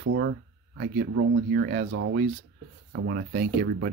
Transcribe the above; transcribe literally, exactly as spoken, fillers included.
Before I get rolling here, as always, I want to thank everybody.